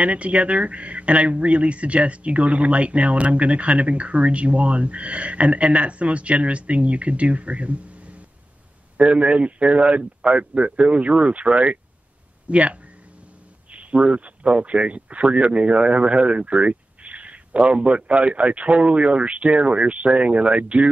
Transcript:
Together, and I really suggest you go to the light now, and I'm going to kind of encourage you on. And that's the most generous thing you could do for him. And I it was Ruth, right? Yeah. Ruth, okay. Forgive me, I have a head injury. But I totally understand what you're saying, and I do.